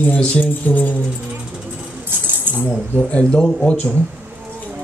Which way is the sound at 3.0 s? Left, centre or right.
Left.